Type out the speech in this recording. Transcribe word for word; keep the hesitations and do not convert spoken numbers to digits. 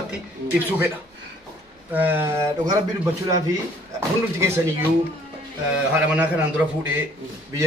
Ibsuu fedha. Dhugaa Rabbii dubbachuudhaa fi hundumti keessan iyyuu haadha manaa kanaan dura fuudhee biyya.